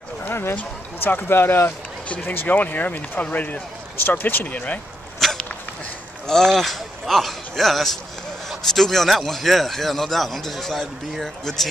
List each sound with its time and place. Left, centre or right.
0.2 s speech: left
2.5 s speech: left
5.2 s dog: centre
6.2 s a man's voice: centre